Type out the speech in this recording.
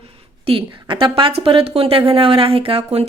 3. आता 5 परत कोणत्या घनावर आहे का? कोणत्या?